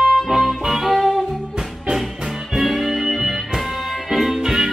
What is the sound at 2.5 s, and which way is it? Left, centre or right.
Music, centre.